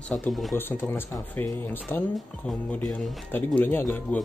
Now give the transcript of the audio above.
Satu bungkus untuk Nescafe instan. Kemudian tadi gulanya agak gue